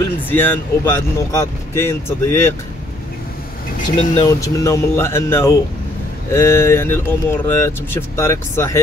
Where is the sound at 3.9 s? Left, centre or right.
Left.